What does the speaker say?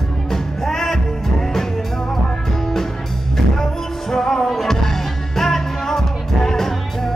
Had me hanging on so strong, and I know now.